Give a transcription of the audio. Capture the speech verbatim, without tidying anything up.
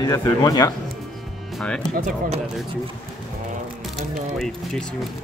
The third one, yeah. Alright. That's a card there too. Um, And uh, wait, Jason, you.